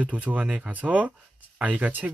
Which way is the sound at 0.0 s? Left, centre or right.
Right.